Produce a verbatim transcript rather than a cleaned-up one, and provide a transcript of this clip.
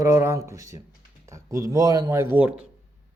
Доброго ранку всім. Так, good morning, my world.